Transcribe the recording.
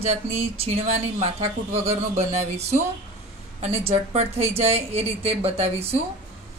જાતની છીણવાની માથાકૂટ વગરનો બનાવીશું અને ઝટપટ થઈ જાય એ રીતે બતાવીશું.